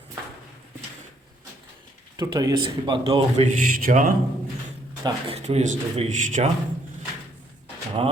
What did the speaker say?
Tutaj jest chyba do wyjścia. Tak, tu jest do wyjścia. Tak.